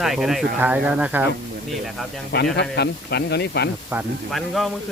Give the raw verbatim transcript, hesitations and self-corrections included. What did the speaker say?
โค้งสุดท้ายแล้วนะครับ นี่แหละครับยัง ฝันครับฝันฝันคราวนี้ฝัน ฝัน ฝันก็เมื่อคืน